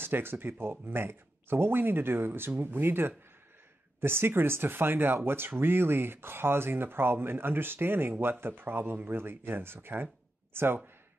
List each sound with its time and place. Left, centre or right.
0.0 s speech: right